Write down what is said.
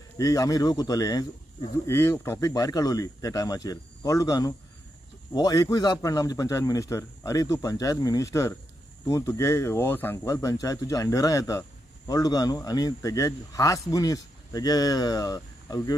ही आमी रिवोक कोत्तले. ही टॉपीक भायर काडलोली त्या टायमाचेर, कळ्ळें तुका न्हू? हो एकूय जाप काडना आमचे पंचायत मिनिस्टर. अरे तूं पंचायत मिनिस्टर, तूं तुगे हो सांकवाल पंचायत तुज्या अंडरा येता, कळ्ळें तुका न्हू? आनी तेगे हास मनीस तेगे.